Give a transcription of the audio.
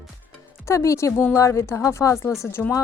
Tabii ki bunlar ve daha fazlası Cuma.